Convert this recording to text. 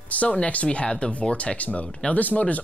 So next we have the Vortex mode. Now this mode is